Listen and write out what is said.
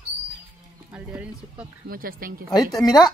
Al de en su coca. Muchas thank you. Ahí te, mira.